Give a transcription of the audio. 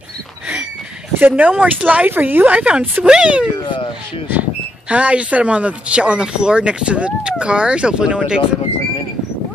He said, no more slide for you. I found swings. Shoes. Huh? I just set them on the floor next to the car, so hopefully no one takes them. Looks like Minnie.